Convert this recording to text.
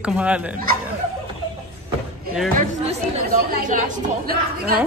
Come holler at me, yeah. You hear me?